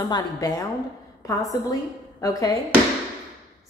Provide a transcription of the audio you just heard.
Somebody bound, possibly, okay?